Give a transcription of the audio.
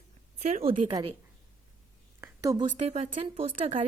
অধিকারী। তো বুঝতেই পারছেন, পোস্টটা গাড়ি।